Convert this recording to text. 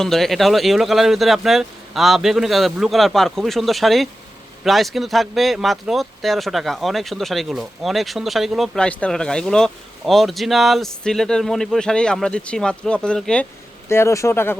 সুন্দর। এটা হলো ইয়েলো কালারের ভিতরে আপনার বেগুনি ব্লু কালার পার, খুবই সুন্দর শাড়ি। প্রাইস কিন্তু থাকবে মাত্র 1300 টাকা। অনেক সুন্দর শাড়িগুলো, অনেক সুন্দর শাড়িগুলো, প্রাইস 1300 টাকা। এগুলো অরিজিনাল সিলেটের মণিপুরি শাড়ি, আমরা দিচ্ছি মাত্র আপনাদেরকে 1300 টাকা।